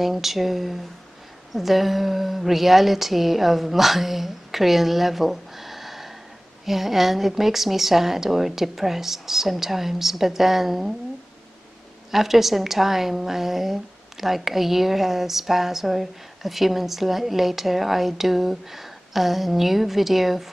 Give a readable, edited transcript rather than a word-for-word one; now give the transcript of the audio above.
To the reality of my Korean level. Yeah, and it makes me sad or depressed sometimes. But then after some time, like a year has passed or a few months later, I do a new video.